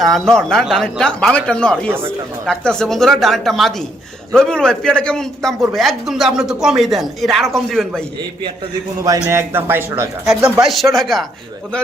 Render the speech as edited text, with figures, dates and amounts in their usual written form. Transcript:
নর না, ডানেরটা, বামেরটা নর, ইয়েস। ডাক্তার আছে বন্ধুরা, ডানেরটা মাদি। রবিউল ভাই, পেয়ারটা কেমন দাম পড়বে? একদম তো আপনি তো কমই দেন, এটা আরো কম দিবেন ভাই। এই পেয়ারটা যে কোনো ভাই নেয় একদম 2200 টাকা। একদম 2200 টাকা। বন্ধুরা।